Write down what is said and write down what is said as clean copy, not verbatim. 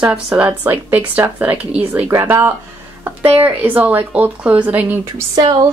Stuff, so that's like big stuff that I can easily grab out. Up there is all like old clothes that I need to sell.